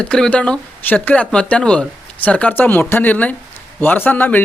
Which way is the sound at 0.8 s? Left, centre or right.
Left.